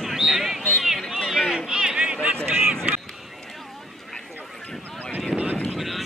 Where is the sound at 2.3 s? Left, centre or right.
Right.